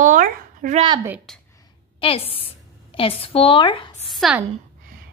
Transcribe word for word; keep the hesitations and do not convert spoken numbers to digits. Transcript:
For rabbit. S. S for sun.